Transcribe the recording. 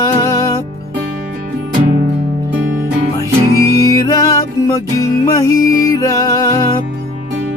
Mahirap maging mahirap.